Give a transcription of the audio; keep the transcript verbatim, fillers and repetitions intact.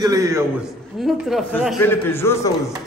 De la ei, auzi. Nu troc, Se spele pe jos, auzi?